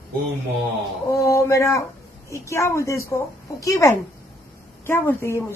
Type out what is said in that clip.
ओ माँ। ओ मेरा ये क्या बोलते हैं इसको, पुकी बहन क्या बोलते हैं ये मुझे।